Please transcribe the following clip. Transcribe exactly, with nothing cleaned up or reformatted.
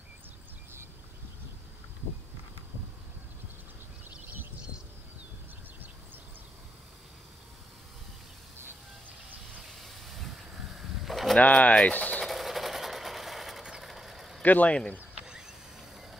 Nice. Good landing.